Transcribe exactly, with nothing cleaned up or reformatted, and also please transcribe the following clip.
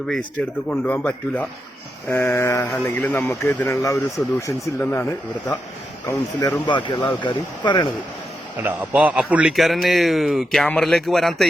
Waste എടുത്ത് കൊണ്ടുപോകാൻ പറ്റൂല, അല്ലെങ്കിൽ നമുക്ക് ഇതിനുള്ള ഒരു സൊല്യൂഷൻസ് ഇല്ലെന്നാണ് ഇവിടുത്തെ കൗൺസിലറും ബാക്കിയുള്ള ആൾക്കാരും പറയണത്. കണ്ടാ, അപ്പൊ ആ പുള്ളിക്കാരന് ക്യാമറയിലേക്ക് വരാൻ.